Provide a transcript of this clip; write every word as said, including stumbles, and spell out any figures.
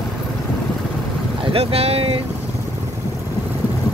Hello guys.